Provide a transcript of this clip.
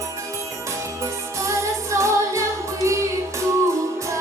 З парасолями в руках.